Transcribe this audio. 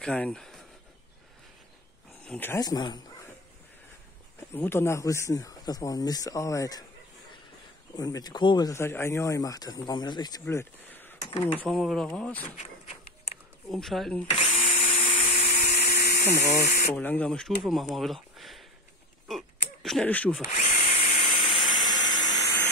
Kein so ein Scheiß machen. Motor nachrüsten, das war Mistarbeit. Und mit der Kurve, das habe ich ein Jahr gemacht, dann war mir das echt zu blöd. Und dann fahren wir wieder raus. Umschalten. Komm raus. Oh, langsame Stufe, machen wir wieder. Schnelle Stufe.